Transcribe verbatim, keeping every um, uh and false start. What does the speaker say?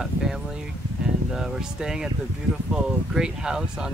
Family, and uh, we're staying at the beautiful Great House on